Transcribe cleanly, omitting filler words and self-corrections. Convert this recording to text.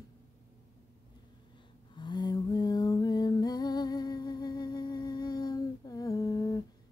I will remember.